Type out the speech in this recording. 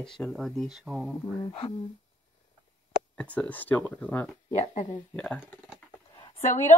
Special edition. Mm-hmm. It's a steelbook, isn't it? Yeah, it is. Yeah. So we don't.